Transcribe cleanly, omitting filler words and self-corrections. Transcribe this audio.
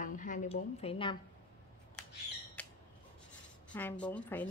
Bằng 24,5. 24,5.